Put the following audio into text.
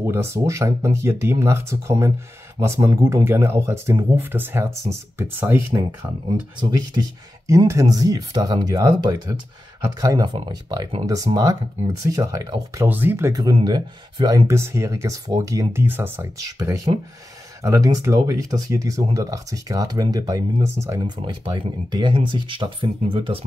Oder so scheint man hier dem nachzukommen, was man gut und gerne auch als den Ruf des Herzens bezeichnen kann. Und so richtig intensiv daran gearbeitet hat keiner von euch beiden. Und es mag mit Sicherheit auch plausible Gründe für ein bisheriges Vorgehen dieserseits sprechen. Allerdings glaube ich, dass hier diese 180-Grad-Wende bei mindestens einem von euch beiden in der Hinsicht stattfinden wird, dass